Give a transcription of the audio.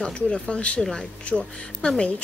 小珠的方式来做。那每一